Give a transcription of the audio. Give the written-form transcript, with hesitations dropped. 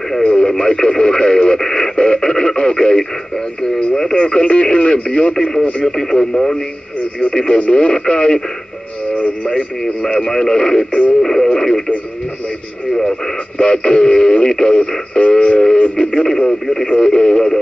Hail, microphone hail. Okay, and weather condition, beautiful, beautiful morning, beautiful blue sky, maybe -2 Celsius degrees, maybe 0, but little beautiful, beautiful weather.